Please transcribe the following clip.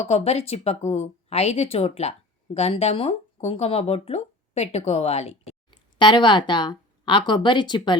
కొబ్బరి చిప్పకు 5 చోట్ల గంధము, కుంకుమ బొట్లు పెట్టుకోవాలి. తర్వాత ఆ కొబ్బరి చిప్పలు.